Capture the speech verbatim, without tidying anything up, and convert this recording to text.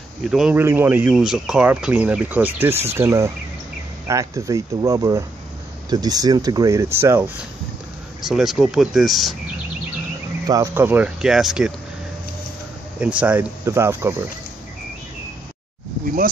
You don't really want to use a carb cleaner because this is gonna activate the rubber to disintegrate itself. So let's go put this valve cover gasket inside the valve cover. We must